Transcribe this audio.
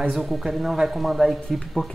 Mas o Cuca ele não vai comandar a equipe porque